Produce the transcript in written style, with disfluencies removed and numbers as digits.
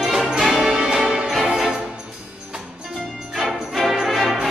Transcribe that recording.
(no speech)